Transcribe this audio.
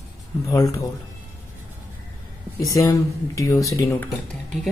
Vault whole, इसे हम DO से डिनोट करते हैं, ठीक है।